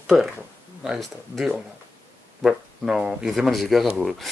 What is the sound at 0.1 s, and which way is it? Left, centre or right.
Speech, centre.